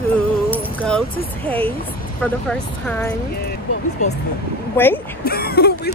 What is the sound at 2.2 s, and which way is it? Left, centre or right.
Speech, centre.